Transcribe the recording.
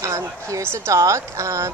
Here's a dog.